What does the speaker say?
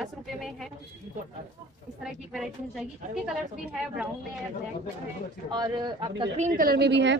10 रुपये में है। इस तरह की वैरायटी मिल जाएगी। इसके कलर्स भी है, ब्राउन में है, ब्लैक में है और आपका क्रीम कलर में भी है।